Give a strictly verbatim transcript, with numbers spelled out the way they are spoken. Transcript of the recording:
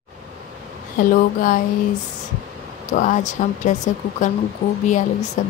Hello guys, तो आज हम प्रेशर कुकर में गोभी आलू की सब्जी।